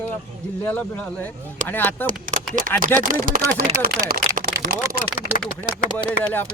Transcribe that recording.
जिल्ह्याला मिळालं आहे आणि आता ते आध्यात्मिक विकासही करतायत. जेव्हापासून ते दुखण्यातनं बरे झाले आपल्या.